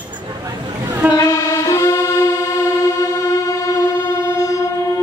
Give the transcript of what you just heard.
(no speech)